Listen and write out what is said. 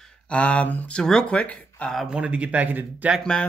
So real quick, I wanted to get back into Deckmaster.